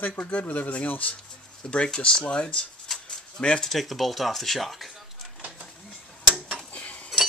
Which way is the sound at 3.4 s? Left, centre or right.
Centre.